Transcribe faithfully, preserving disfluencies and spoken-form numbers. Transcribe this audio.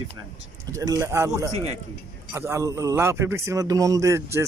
Different, আচ্ছা, আর কোর্সিং একই। আচ্ছা, আর লা ফেব্রিক সিনেমার মধ্যে যে।